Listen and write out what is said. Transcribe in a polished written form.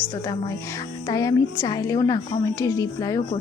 ব্যস্ততাময়, তাই আমি চাইলেও না কমেন্টের রিপ্লাইও।